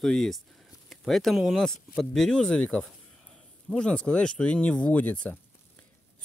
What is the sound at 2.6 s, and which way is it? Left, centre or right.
Speech, left.